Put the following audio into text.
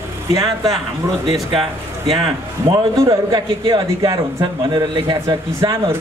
त्यहाँ त हाम्रो देशका त्यहाँ मजदुरहरूका के के अधिकार हुन्छन् भनेर लेखेको छ, किसानहरू।